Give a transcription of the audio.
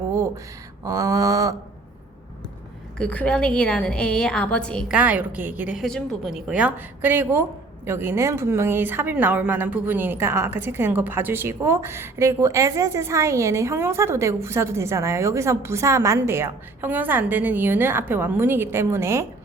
그 크웰릭이라는 애의 아버지가 이렇게 얘기를 해준 부분이고요. 그리고 여기는 분명히 삽입 나올 만한 부분이니까 아까 체크한 거 봐주시고, 그리고 as as 사이에는 형용사도 되고 부사도 되잖아요. 여기서 부사만 돼요. 형용사 안 되는 이유는 앞에 완문이기 때문에.